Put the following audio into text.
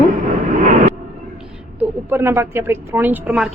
તો ઉપરના ભાગથી આપણે 3 ઇંચ પર માર્કિંગ.